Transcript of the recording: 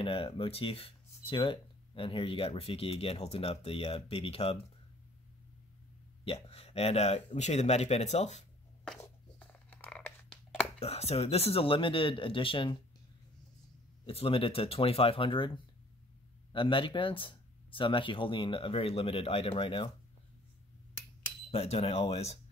Motif to it. And here you got Rafiki again holding up the baby cub. Yeah, and let me show you the MagicBand itself. So this is a limited edition. It's limited to 2,500 MagicBands. So I'm actually holding a very limited item right now. But don't I always.